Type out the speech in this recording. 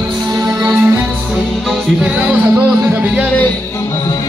Invitamos a todos sus familiares.